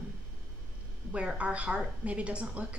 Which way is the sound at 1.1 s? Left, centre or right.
Right.